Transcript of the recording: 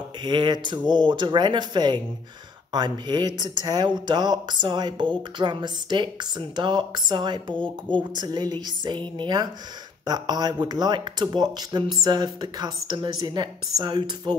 Not here to order anything. I'm here to tell Dark Cyborg Drummer Sticks and Dark Cyborg Waterlily Senior that I would like to watch them serve the customers in episode